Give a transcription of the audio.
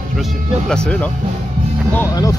Je me suis bien placé là. Oh, un autre.